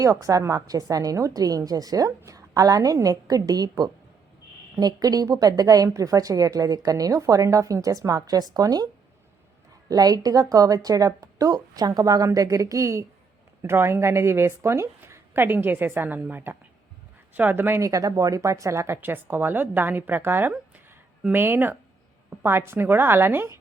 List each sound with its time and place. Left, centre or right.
0.0 s a woman's voice: right
9.9 s a woman's voice: right
17.7 s speech: right
18.9 s a woman's voice: right